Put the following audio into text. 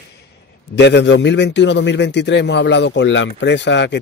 Desde 2021-2023 hemos hablado con la empresa que